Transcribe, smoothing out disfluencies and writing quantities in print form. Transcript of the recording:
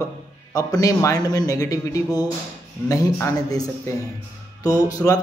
अपने माइंड में नेगेटिविटी को नहीं आने दे सकते हैं। तो शुरुआत।